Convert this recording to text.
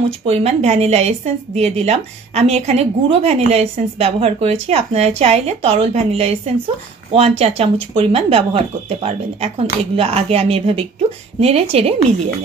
চামচ পরিমাণ vanilla essence দিয়ে দিলাম। আমি এখানে গুঁড়ো ভ্যানিলা এসেন্স ব্যবহার করেছি, আপনারা চাইলে তরল ভ্যানিলা এসেন্সও 1 চা চামচ পরিমাণ ব্যবহার করতে পারবেন। এখন এগুলো আগে আমি এভাবে একটু নেড়ে চেড়ে মিলিয়ে নেব।